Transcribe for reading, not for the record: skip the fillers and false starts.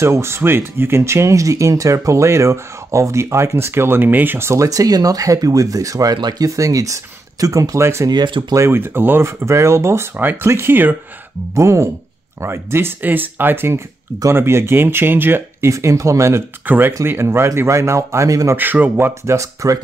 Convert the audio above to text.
So sweet, you can change the interpolator of the icon scale animation. So let's say you're not happy with this, right? Like you think it's too complex and you have to play with a lot of variables, right? Click here, boom, right? This is, I think, gonna be a game changer if implemented correctly and rightly. Right now, I'm even not sure what does correctly.